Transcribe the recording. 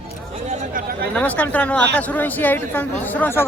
तर नमस्कार मित्रांनो, आकाश सूर्यवंशी या युट्यूब चॅनल तुमचं सर्वांचं स्वागत.